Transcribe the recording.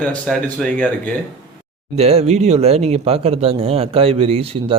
சாட்டிஸ்ஃபைங்காக இருக்குது. இந்த வீடியோவில் நீங்கள் பார்க்குறதாங்க அக்காய் பெரிஸ். இந்த